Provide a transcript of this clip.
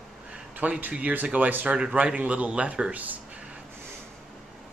22 years ago, I started writing little letters.